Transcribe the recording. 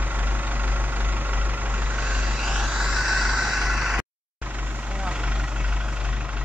(no speech)